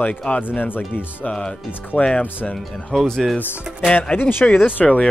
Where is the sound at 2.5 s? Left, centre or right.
Centre.